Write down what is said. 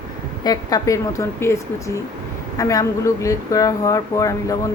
1 কাপের মতন পেঁয়াজ কুচি। আমি আমগুলো গ্রেট করা হওয়ার পর আমি লবণ।